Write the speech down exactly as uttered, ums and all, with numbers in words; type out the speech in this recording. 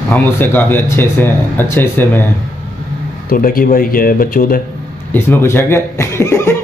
हम उससे काफ़ी अच्छे से अच्छे हिस्से में हैं। तो डकी भाई क्या है, बच्चोद है? इसमें कुछ शक है?